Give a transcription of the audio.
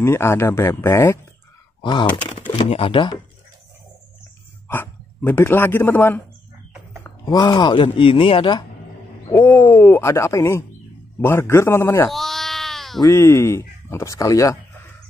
Ini ada bebek. Wow, ini ada, wah, bebek lagi teman-teman. Wow, dan ini ada, oh, ada apa ini? Burger teman-teman ya. Wih, mantap sekali ya.